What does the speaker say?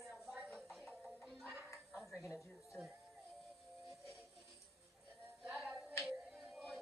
I'm drinking the juice too.